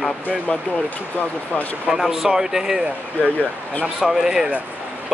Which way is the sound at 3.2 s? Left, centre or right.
Left.